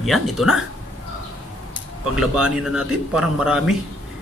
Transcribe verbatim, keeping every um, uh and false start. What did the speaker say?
Yan, ito na. Paglabanin na natin, parang marami.